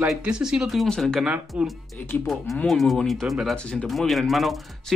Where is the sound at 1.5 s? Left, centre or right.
Centre.